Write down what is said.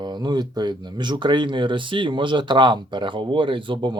Ну, відповідно, між Україною і Росією може Трамп переговорить з обома.